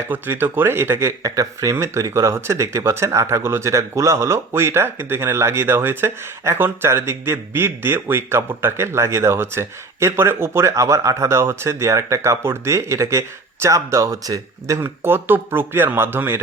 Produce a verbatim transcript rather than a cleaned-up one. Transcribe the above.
একত্রিত করে এটাকে একটা ফ্রেমে তৈরি করা হচ্ছে। দেখতে পাচ্ছেন আঠাগুলো যেটা গোলা হলো ওইটা কিন্তু এখানে লাগিয়ে দেওয়া হয়েছে। এখন চারিদিক দিয়ে বিট দিয়ে ওই কাপড়টাকে লাগিয়ে দেওয়া হচ্ছে। এরপরে উপরে আবার আঠা দেওয়া হচ্ছে, দিয়ে আর একটা কাপড় দিয়ে এটাকে চাপ দেওয়া হচ্ছে। দেখুন কত প্রক্রিয়ার মাধ্যমে এটা।